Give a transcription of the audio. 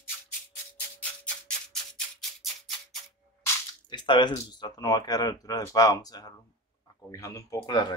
Esta vez el sustrato no va a quedar a la altura adecuada, vamos a dejarlo acobijando un poco las raíces.